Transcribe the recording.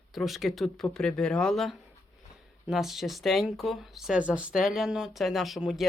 Трошки тут поприбирала. У нас чистенько, все застеляно. Це нашому.